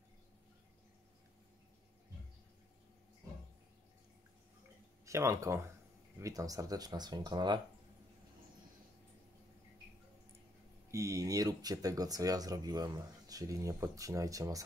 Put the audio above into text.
Siemanko, witam serdecznie na swoim kanale. I nie róbcie tego, co ja zrobiłem, czyli nie podcinajcie.